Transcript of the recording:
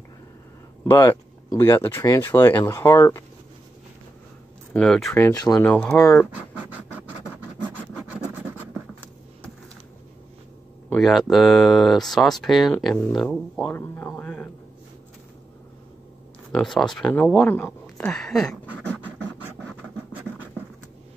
But we got the tarantula and the harp. No tarantula, no harp. We got the saucepan and the watermelon. No saucepan, no watermelon. What the heck?